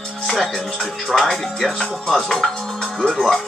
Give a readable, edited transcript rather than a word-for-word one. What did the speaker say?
Seconds to try to guess the puzzle. Good luck.